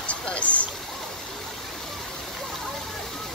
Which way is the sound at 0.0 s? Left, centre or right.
Left.